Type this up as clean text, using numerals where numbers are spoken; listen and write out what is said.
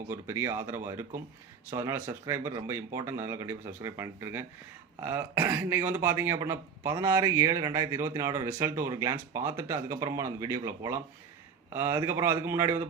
ஒரு பெரிய ஆதரவாக இருக்கும். ஸோ அதனால் சப்ஸ்கிரைபர் ரொம்ப இம்பார்ட்டன்ட். அதனால் கண்டிப்பாக சப்ஸ்கிரைப் பண்ணிட்டுருங்க. இன்றைக்கி வந்து பார்த்தீங்க அப்படின்னா 16/7/2024 ரிசல்ட் ஒரு கிளான்ஸ் பார்த்துட்டு அதுக்கப்புறமா அந்த வீடியோக்குள்ளே போகலாம். அதுக்கப்புறம் அதுக்கு முன்னாடி வந்து.